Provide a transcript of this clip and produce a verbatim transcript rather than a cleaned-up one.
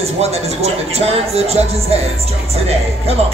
Is one that is going to turn the judges' heads today. Come on.